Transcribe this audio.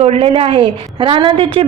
जोडलेले आहे. रानादेची.